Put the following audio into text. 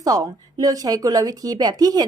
2 เลือกใช้กลวิธีแบบที่เห็น